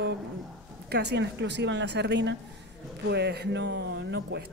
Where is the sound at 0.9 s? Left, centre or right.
Right.